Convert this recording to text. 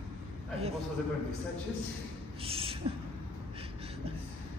Ah, eu posso fazer 47 esse?